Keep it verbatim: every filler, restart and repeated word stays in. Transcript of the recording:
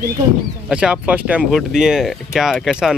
अच्छा, आप first time vote दिए, क्या कैसा?